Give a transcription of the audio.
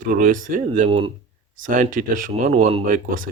রয়েছে, যেমন sine theta সমান 1 বাই কসেক।